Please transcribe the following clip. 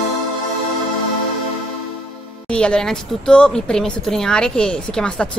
Sì, allora innanzitutto mi preme sottolineare che si chiama Stazione